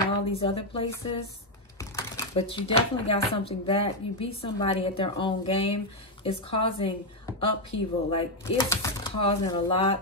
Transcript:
All these other places. But you definitely got something back. You beat somebody at their own game. It's causing upheaval. Like, it's causing a lot.